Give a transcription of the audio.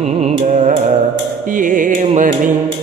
ఏమని.